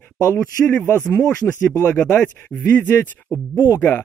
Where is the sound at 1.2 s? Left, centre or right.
Centre.